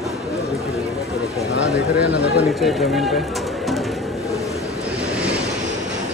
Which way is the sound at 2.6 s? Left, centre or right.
Centre.